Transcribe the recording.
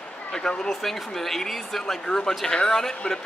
Like that little thing from the 80s that like grew a bunch of hair on it, but it